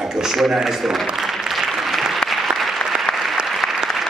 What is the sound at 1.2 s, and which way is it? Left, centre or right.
Applause, centre.